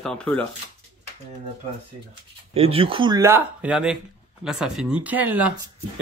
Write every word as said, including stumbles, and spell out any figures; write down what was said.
Un peu là. Il n'y en a pas assez là. Et du coup là, regardez, là ça fait nickel là.